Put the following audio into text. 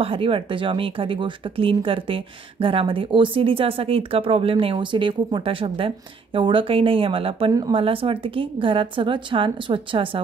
भारी वाटतं जेव्हा मी एखादी गोष्ट क्लीन करते घरामध्ये. OCDचा असा काही इतका प्रॉब्लेम नाही, OCD खूप मोठा शब्द आहे, एवढं काही नाही आहे मला, पण मला असं वाटतं की घरात सगळं छान स्वच्छ असावं.